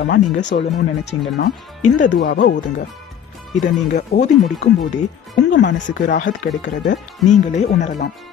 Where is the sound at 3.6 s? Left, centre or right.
Left.